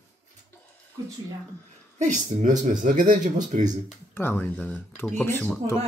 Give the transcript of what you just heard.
Κουτσουλιά. Έχεις την μέσα μέσα και δεν και πώς πρίζει. Πράγμα ήταν. Το κόψιμο.